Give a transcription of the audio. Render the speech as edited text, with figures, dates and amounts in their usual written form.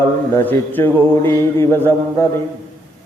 നശിച്ചുകൂടി ദിവസം പ്രതി.